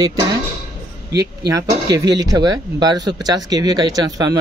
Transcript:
देखते हैं ये यहाँ पर KVA लिखा हुआ है, 1250 KVA का ये ट्रांसफार्मर।